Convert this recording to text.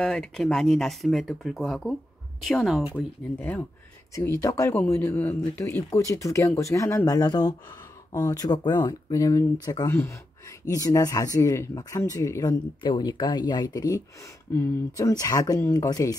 이렇게 많이 났음에도 불구하고 튀어나오고 있는데요. 지금 이 떡갈고무나무도 잎꽂이 두 개 한 거 중에 하나는 말라서 죽었고요. 왜냐면 제가 2주나 4주일, 막 3주일 이런 때 오니까 이 아이들이 좀 작은 것에